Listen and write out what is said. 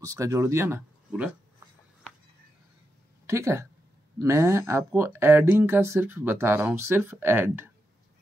उसका जोड़ दिया ना पूरा, ठीक है। मैं आपको एडिंग का सिर्फ बता रहा हूँ, सिर्फ ऐड।